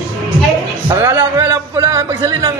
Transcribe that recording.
Akala ko alam ko lang ang pagsalin ng